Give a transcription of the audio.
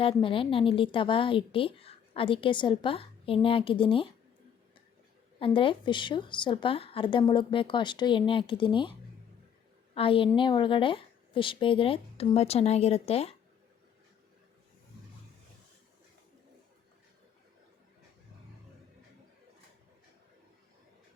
ಅದಾದಮೇಲೆ ನಾನಿಲ್ಲಿ ತವಾ ಇಟ್ಟು ಅದಕ್ಕೆ ಸ್ವಲ್ಪ ಎಣ್ಣೆ ಹಾಕಿದ್ದೀನಿ. ಅಂದರೆ ಫಿಶ್ಶು ಸ್ವಲ್ಪ ಅರ್ಧ ಮುಳುಗಬೇಕು ಅಷ್ಟು ಎಣ್ಣೆ ಹಾಕಿದ್ದೀನಿ. ಆ ಎಣ್ಣೆ ಒಳಗಡೆ ಫಿಶ್ ಬೇಯ್ದರೆ ತುಂಬ ಚೆನ್ನಾಗಿರುತ್ತೆ.